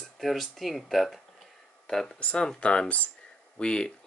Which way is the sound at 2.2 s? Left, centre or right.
Left.